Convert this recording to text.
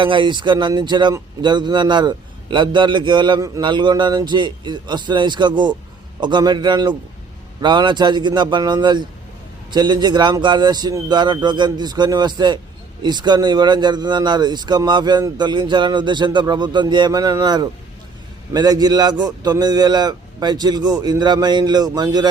ఇసుకను అందించడం జరుగుతుందన్నారు. లబ్ధిదారులు కేవలం నల్గొండ నుంచి వస్తున్న ఇసుకకు 1 మెట్రిక్ టన్నులు రవాణా ఛార్జీ కింద 1200 చెల్లించి గ్రామ కార్యదర్శి ద్వారా టోకెన్ తీసుకొని వస్తే ఇసుకను ఇవ్వడం జరుగుతుందన్నారు. ఇసుక మాఫియాను తొలగించాలనే ఉద్దేశంతో ప్రభుత్వం చేయమని అన్నారు. మెదక్ జిల్లాకు 9,000 పైచిలుకు ఇందిరమ్మ ఇండ్లు మంజూరు.